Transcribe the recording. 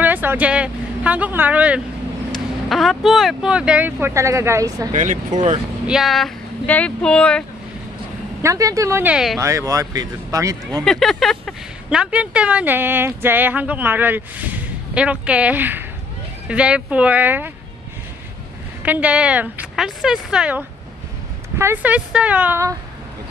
그래서 제 한국말을 poor, poor, very poor talaga, guys. Very poor. Yeah, very poor. 남편 때문에. My wife is pangit woman. 남편 때문에 제 한국말을 이렇게 very poor. 근데 할 수 있어요. 할 수 있어요.